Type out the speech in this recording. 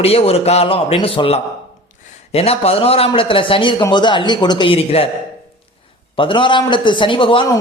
ஒரு காலம் அப்படின்னு சொல்லலாம். ஏன்னா 11ஆம் இடத்துல சனி இருக்கும்போது அள்ளி கொடுக்க இருக்கிறார். 11ஆம் இடத்து சனி பகவான்.